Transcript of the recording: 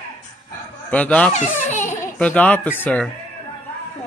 But officer.